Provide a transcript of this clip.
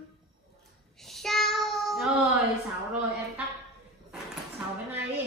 6. Rồi, 6 rồi, em cắt 6 cái này đi.